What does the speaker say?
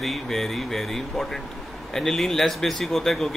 Very very important. Aniline less basic होता है क्योंकि